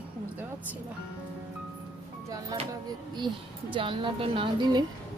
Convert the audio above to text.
বুঝতে পারছি না। জানলাটা যদি, জানলাটা না দিলে।